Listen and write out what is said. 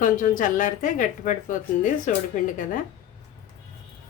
కొంచెం చల్లారితే గట్టి పడిపోతుంది సోడిపిండి కదా.